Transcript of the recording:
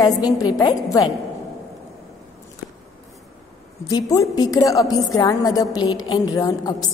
Has been prepared well. Vipul picked up his grandmother plate and run.